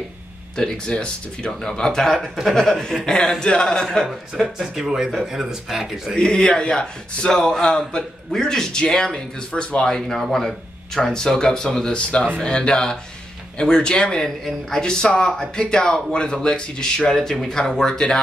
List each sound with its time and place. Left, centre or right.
0.6 s a man's voice: centre
2.1 s speech: centre
4.6 s speech: centre
6.1 s a man's voice: left
9.8 s a man's voice: centre
14.2 s speech: centre
14.8 s a man's voice: centre